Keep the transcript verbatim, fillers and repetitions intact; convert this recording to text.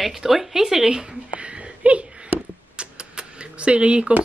Oj, hej Siri! Hej! Siri gick också.